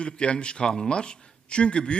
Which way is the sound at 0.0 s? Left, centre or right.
Left.